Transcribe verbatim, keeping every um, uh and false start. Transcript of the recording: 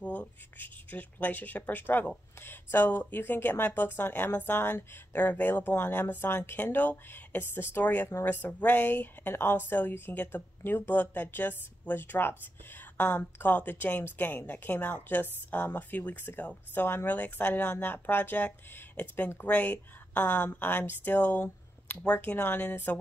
Relationship or struggle. So you can get my books on Amazon. They're available on Amazon Kindle. It's the story of Marissa Ray, and also you can get the new book that just was dropped um, called The James Game, that came out just um, a few weeks ago. So I'm really excited on that project. It's been great. Um, I'm still working on it. It's a